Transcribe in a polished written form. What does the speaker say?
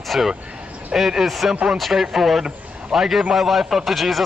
It is simple and straightforward. I gave my life up to Jesus.